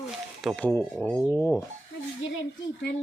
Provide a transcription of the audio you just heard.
ตัวผู้ โอ้